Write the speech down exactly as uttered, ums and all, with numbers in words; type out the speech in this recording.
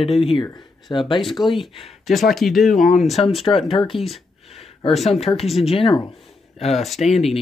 To do here. So basically, just like you do on some strutting turkeys or some turkeys in general, uh, standing.